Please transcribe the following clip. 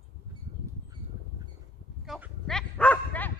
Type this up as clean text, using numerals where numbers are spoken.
Go. Rat, rat.